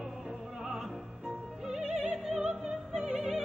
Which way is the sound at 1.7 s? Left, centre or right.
Centre.